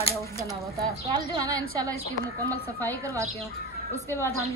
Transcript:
House बना हुआ था। कल जो है ना इंशाल्लाह इसकी मुकम्मल सफाई करवाती हूँ, उसके बाद हम।